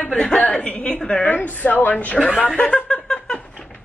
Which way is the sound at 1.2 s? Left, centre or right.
Left.